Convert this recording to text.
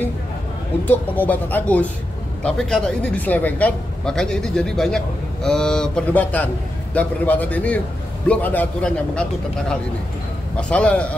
Untuk pengobatan Agus, tapi karena ini diselewengkan, makanya ini jadi banyak perdebatan. Dan perdebatan ini belum ada aturan yang mengatur tentang hal ini. Masalah.